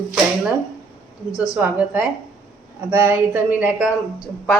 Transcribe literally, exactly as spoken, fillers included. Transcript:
Channel तुमचं स्वागत आहे. आता इथं मी नाही का पाच.